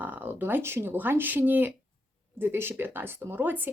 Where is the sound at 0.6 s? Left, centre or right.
Right.